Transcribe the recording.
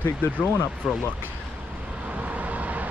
Take the drone up for a look.